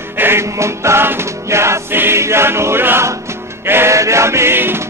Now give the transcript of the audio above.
En montañas y llanura, que de a mí.